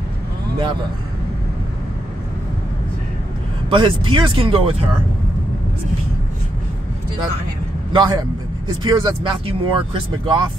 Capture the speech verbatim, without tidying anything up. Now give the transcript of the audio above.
Oh. Never. But his peers can go with her. That- Just not him. Not him. His peers, that's Matthew Moore, Chris McGough.